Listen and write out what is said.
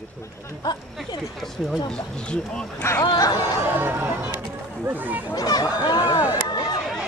啊，非常一致。啊。